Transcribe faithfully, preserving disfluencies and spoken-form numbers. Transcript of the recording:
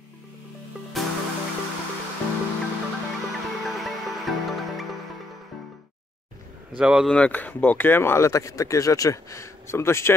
Załadunek bokiem, ale takie, takie rzeczy są dość ciężkie.